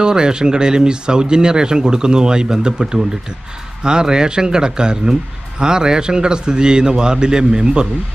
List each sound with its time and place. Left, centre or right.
0.0 s speech: centre